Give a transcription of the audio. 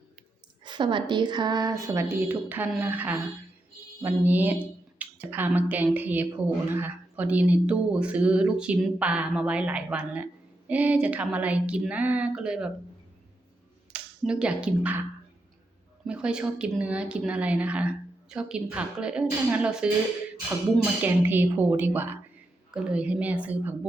สวัสดีค่ะ สวัสดีทุกท่านนะคะ วันนี้จะพามาแกงเทโพนะคะ พอดีในตู้ซื้อลูกชิ้นปลามาไว้หลายวันแล้ว เอ๊ะจะทำอะไรกินนะก็เลยแบบ นึกอยากกินผัก ไม่ค่อยชอบกินเนื้อกินอะไรนะคะ ชอบกินผักก็เลยเออถ้างั้นเราซื้อผักบุ้งมาแกงเทโพดีกว่า ก็เลยให้แม่ซื้อผักบุ้ง